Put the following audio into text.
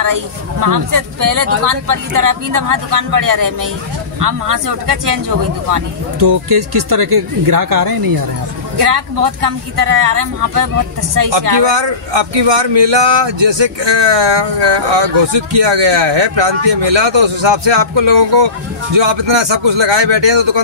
रही। वहाँ से पहले दुकान पर की तरफ ही तो वहाँ दुकान बढ़िया रहे मैं ही, अब वहाँ से उठकर चेंज हो गई दुकान। तो किस तरह के ग्राहक आ रहे हैं, नहीं आ रहे हैं? आप ग्राहक बहुत कम की तरह आ रहे हैं, वहाँ पर बहुत सही। अब की बार मेला जैसे घोषित किया गया है प्रांतीय मेला, तो उस हिसाब से आपको लोगों को जो आप इतना सब कुछ लगाए बैठे हैं तो दुकान।